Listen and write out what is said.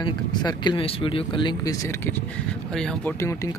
Circle में इस video का लिंक भी शेयर कीजिए। और यहाँ बोटिंग वोटिंग।